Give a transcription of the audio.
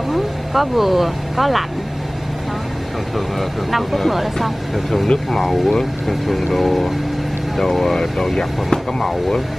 Có vừa, có lạnh. Đó. Thường thường 5 phút nữa là xong. Thường thường nước màu á, thường thường đồ giặt mà có màu á.